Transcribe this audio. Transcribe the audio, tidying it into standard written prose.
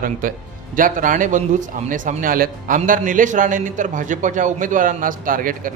रंगतोय, ज्यात राणे बंधूच आमने सामने आलेत. आमदार निलेश राणेंनी तर भाजपच्या उमेदवारांनाच टार्गेट.